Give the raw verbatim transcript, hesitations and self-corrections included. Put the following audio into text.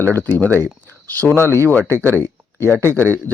लढतीमध्ये Sonali वाटेकरे याटेकरे.